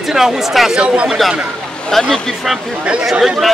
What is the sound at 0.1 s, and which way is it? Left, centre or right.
Speech, centre.